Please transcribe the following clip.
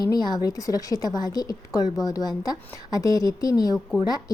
ಯಾವ ರೀತಿ ಸುರಕ್ಷಿತವಾಗಿ ಇಟ್ಕೊಳ್ಬೋದು ಅಂತ. ಅದೇ ರೀತಿ ನೀವು ಕೂಡ.